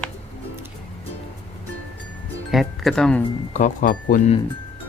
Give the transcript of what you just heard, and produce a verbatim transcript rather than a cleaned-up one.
แอดก็ต้องขอขอบคุณ